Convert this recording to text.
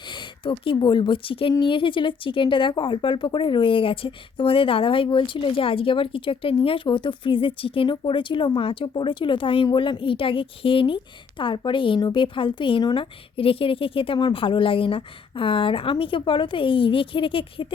তো কি বলবো, চিকেন নিয়ে এসেছিলো, চিকেনটা দেখো অল্প অল্প করে রয়ে গেছে। তোমাদের দাদাভাই বলছিল যে আজকে আবার কিছু একটা নিয়ে আসবো, তো ফ্রিজে চিকেনও পড়েছিল, মাছও পড়েছিলো। তো আমি বললাম এইটা আগে খেয়ে নিই, তারপরে এনো, বেফালতু এনো না, রেখে রেখে খেতে আমার ভালো লাগে না। আর আমি কি বলো তো, এই রেখে রেখে খেতে।